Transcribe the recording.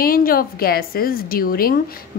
Exchange of gases during